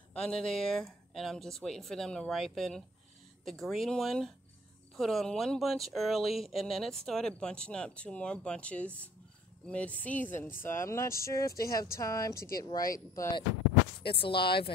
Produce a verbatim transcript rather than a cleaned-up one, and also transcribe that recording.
under there, and I'm just waiting for them to ripen. The green one put on one bunch early, and then it started bunching up two more bunches mid-season. So I'm not sure if they have time to get ripe, but it's alive.